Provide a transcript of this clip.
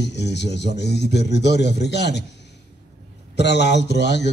Sono i territori africani, tra l'altro anche.